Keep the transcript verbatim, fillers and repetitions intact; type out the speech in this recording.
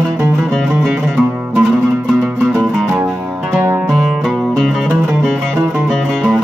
(no speech)